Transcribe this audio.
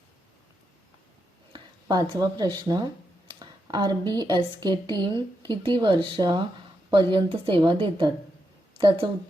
पाचवा प्रश्न, RBSK team किती वर्षापर्यंत सेवा देतात? त्याचं उत्तर.